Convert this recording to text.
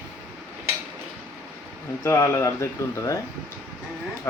ఎంతో వాళ్ళ అర్ధ ఎకరం ఉంటుందా?